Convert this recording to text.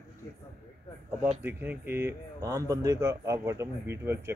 अब आप देखें कि आम बंदे का आप vitamin B12 check.